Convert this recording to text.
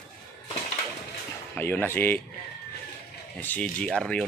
Ayun na si CGR yun.